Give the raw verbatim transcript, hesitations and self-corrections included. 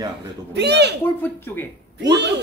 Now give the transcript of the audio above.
그래도 뭐. B! 골프 쪽에. B!